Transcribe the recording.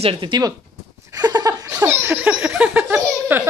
चढते ती बघ.